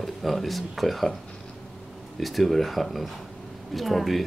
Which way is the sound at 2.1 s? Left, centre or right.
Centre.